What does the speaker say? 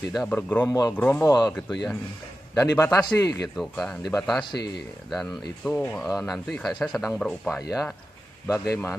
Tidak bergerombol-gerombol gitu ya. Dan dibatasi gitu kan, dibatasi. Dan itu nanti saya sedang berupaya bagaimana.